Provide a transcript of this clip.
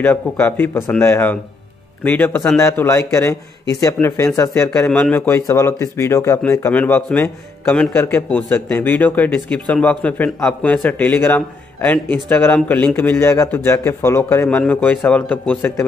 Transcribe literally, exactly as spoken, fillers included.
आपको काफ़ी पसंद आया है। वीडियो पसंद आया तो लाइक करें, इसे अपने फ्रेंड्स साथ शेयर करें। मन में कोई सवाल हो तो इस वीडियो के अपने कमेंट बॉक्स में कमेंट करके पूछ सकते हैं। वीडियो के डिस्क्रिप्शन बॉक्स में फ्रेंड आपको ऐसे टेलीग्राम एंड इंस्टाग्राम का लिंक मिल जाएगा, तो जाके फॉलो करें। मन में कोई सवाल हो तो पूछ सकते हैं।